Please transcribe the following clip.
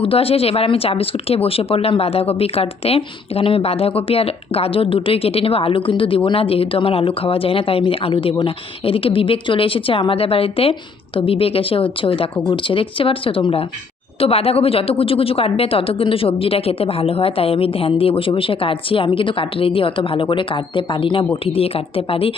মুখ ধোয়া শেষ, এবার আমি চা বিস্কুট খেয়ে বসে পড়লাম বাঁধাকপি কাটতে। এখানে আমি বাঁধাকপি আর গাজর দুটোই কেটে নেবো, আলু কিন্তু দেবো না, যেহেতু আমার আলু খাওয়া যায় না তাই আমি আলু দেবো না। এদিকে বিবেক চলে এসেছে আমাদের বাড়িতে, তো বিবেক এসে হচ্ছে ওই দেখো ঘুরছে, দেখতে পাচ্ছ তোমরা? তো বাঁধাকপি যত কুচু কুচু কাটবে তত কিন্তু সবজিটা খেতে ভালো হয়, তাই আমি ধ্যান দিয়ে বসে বসে কাটছি। আমি কিন্তু কাটারি দিয়ে অত ভালো করে কাটতে পারি না, বটি দিয়ে কাটতে পারি।